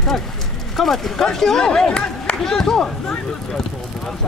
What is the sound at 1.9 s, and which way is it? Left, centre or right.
Speech, left.